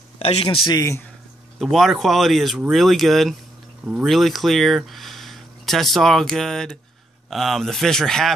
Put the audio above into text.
As you can see, the water quality is really good, really clear. Tests all good. The fish are happy.